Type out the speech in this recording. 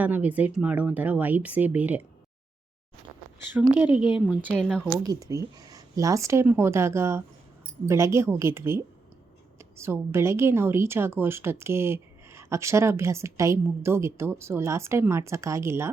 Visit ಮಾಡೋ ಒಂಥರ ವೈಬ್ಸೇ ಬೇರೆ. ಶೃಂಗೇರಿಗೆ ಮುಂಚೆ ಎಲ್ಲ ಹೋಗಿದ್ವಿ. ಲಾಸ್ಟ್ ಟೈಮ್ ಹೋದಾಗ ಬೆಳಗ್ಗೆ ಹೋಗಿದ್ವಿ. ಸೊ ಬೆಳಗ್ಗೆ ನಾವು ರೀಚ್ ಆಗೋ ಅಷ್ಟೊತ್ತಿಗೆ ಅಕ್ಷರಾಭ್ಯಾಸದ ಟೈಮ್ ಮುಗ್ದೋಗಿತ್ತು. So last time ಮಾಡ್ಸೋಕ್ಕಾಗಿಲ್ಲ.